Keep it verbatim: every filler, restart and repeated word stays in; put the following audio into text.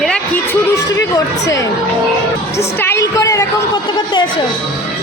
এরা কিছু দুষ্টুমি করছে, স্টাইল করে এরকম করতে করতে এসো।